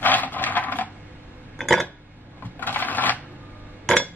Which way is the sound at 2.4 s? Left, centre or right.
Left.